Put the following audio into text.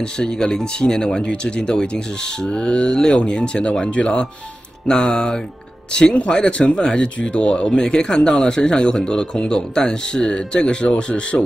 是一个07年的玩具，至今都已经是16年前的玩具了啊。那情怀的成分还是居多。我们也可以看到呢，身上有很多的空洞，但是这个时候是受。